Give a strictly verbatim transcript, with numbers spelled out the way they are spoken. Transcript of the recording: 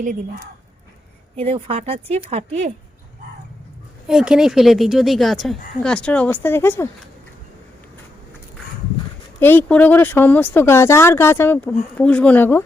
ফেলে দিলাম। এই দেখো ফাটাচ্ছি, ফাটিয়ে এইখানেই ফেলে দিই যদি গাছ হয়। গাছটার অবস্থা দেখেছো? এই করে করে সমস্ত গাছ, আর গাছ আমি পুষবো না গো।